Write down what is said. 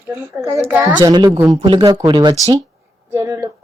జనులు గుంపులుగా కూడివచ్చి. జనులు.